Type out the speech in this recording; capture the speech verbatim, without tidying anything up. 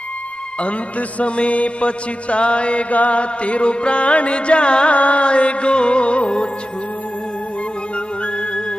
अंत समय पछताएगा तेरो प्राण जाएगो छू।